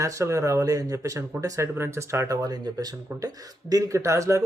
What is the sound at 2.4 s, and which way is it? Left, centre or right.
Speech, right.